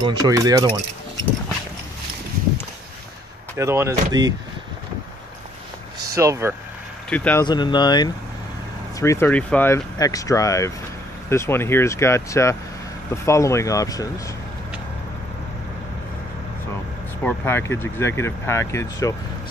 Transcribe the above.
Go and show you the other one. The other one is the silver 2009 335 xDrive. This one here has got the following options. So sport package, executive package, so